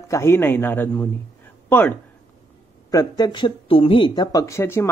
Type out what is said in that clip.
काही नाही नारद मुनी, पण प्रत्यक्ष तुम्ही त्या पक्षाची.